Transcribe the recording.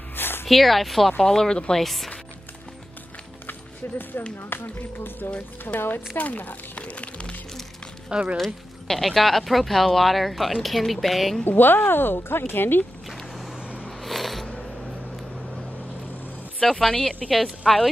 Here I flop all over the place. Should just go knock on people's doors. No, it's down that street. Oh, really? I got a Propel water. Cotton candy bang. Whoa, cotton candy? So funny because I always